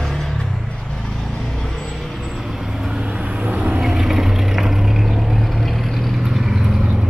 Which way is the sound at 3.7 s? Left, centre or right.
Centre.